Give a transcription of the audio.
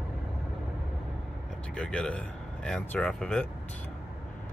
I have to go get an answer off of it.